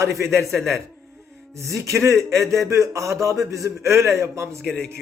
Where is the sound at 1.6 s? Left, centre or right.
Right.